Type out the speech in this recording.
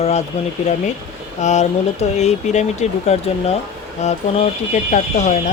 Rajmani pyramid. আর মূলত এই পিরামিডে ঢোকার জন্য কোনো টিকিট কাটতে হয় না।